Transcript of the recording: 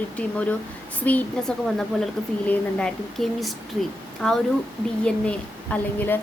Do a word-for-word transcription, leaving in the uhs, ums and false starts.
ഒരു സ്വീറ്റ്നെസ് ഒക്കെ വന്ന പോലെ അവർക്ക് ഫീൽ ചെയ്യുന്നുണ്ടായിരിക്കും. കെമിസ്ട്രി, ആ ഒരു D N A അല്ലെങ്കിൽ.